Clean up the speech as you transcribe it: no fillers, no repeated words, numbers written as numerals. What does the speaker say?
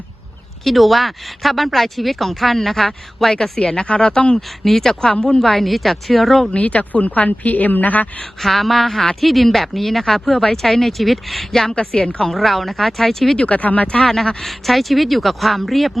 คิดดูว่าถ้าบั้นปลายชีวิตของท่านนะคะวัยเกษียณนะคะ เราต้องหนีจากความวุ่นวายหนีจากเชื้อโรคหนีจากฝุ่นควัน PM นะคะ หามาหาที่ดินแบบนี้นะคะ เพื่อไว้ใช้ในชีวิตยามเกษียณของเรานะคะ ใช้ชีวิตอยู่กับธรรมชาตินะคะ ใช้ชีวิตอยู่กับความเรียบ